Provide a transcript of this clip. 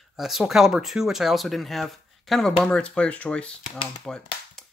Soul Calibur 2, which I also didn't have. Kind of a bummer, it's player's choice, but.